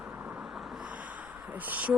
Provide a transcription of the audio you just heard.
Що